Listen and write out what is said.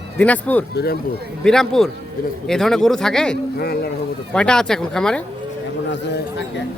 দিনাজপুর, বিরামপুর। বিরামপুর। এ ধরনের গরু থাকে? হ্যাঁ, আল্লাহর রহমতে। কয়টা আছে এখন খামারে? এখন আছে।